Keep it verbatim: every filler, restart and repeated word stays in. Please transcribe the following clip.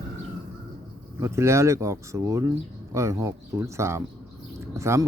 งวดที่แล้วเลขออกศูนย์เอ้ยหกศูนย์สาม สาม